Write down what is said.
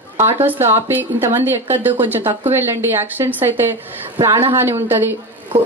Autos లో ఆపి ఇంతమంది ఎక్కద్దు, కొంచెం తక్కువ వెళ్ళండి, యాక్సిడెంట్స్ అయితే ప్రాణహాని ఉంటది.